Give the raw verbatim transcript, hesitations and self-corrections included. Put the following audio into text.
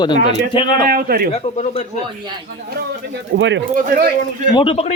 ઠેકાણે આવતા રહ્યો. ઉભા રહ્યો. મોઢું પકડી.